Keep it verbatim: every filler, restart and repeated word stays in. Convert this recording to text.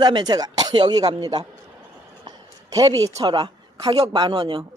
다음에 제가 여기 갑니다. 대비철화 가격 만 원이요.